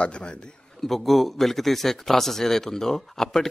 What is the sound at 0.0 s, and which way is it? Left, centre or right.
Speech, centre.